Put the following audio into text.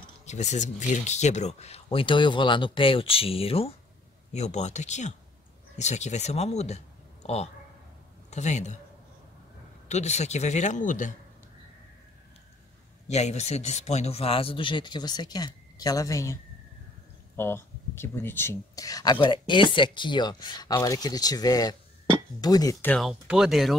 Que vocês viram que quebrou. Ou então eu vou lá no pé, eu tiro e eu boto aqui, ó. Isso aqui vai ser uma muda, ó. Tá vendo? Tudo isso aqui vai virar muda. E aí você dispõe no vaso do jeito que você quer que ela venha. Ó, que bonitinho. Agora, esse aqui, ó, a hora que ele tiver bonitão, poderoso.